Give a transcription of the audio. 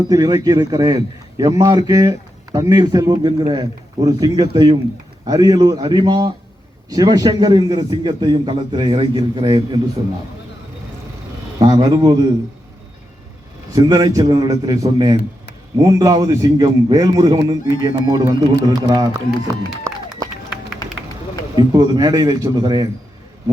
இறக்கி இருக்கிறேன். MRK Panneerselvam என்கிற ஒரு சிங்கத்தையும், அரியலூர் அரிமா சிவசங்கர் என்கிற சிங்கத்தையும் களத்தில் இறங்கி இருக்கிறேன் என்று சொன்னார். நான் வரும்போது சிந்தனை செல்வனிடத்திலே சொன்னேன், மூன்றாவது சிங்கம் வேல்முருகன் இங்கே நம்மோடு வந்து கொண்டிருக்கிறார் என்று சொன்னேன். இப்போது மேடையிலே சொல்லுகிறேன்.